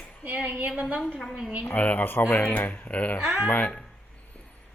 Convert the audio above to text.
เนี่ยอย่างเงี้ยมันต้องทำอย่างงี้ เออเอาเข้าไปยังไง เออ ไม่